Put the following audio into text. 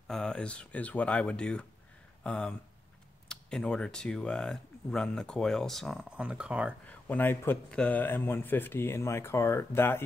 Is what I would do in order to run the coils on the car. When I put the M150 in my car, that